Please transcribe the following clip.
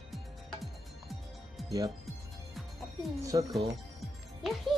Yep. Happy. So cool. Yahoo!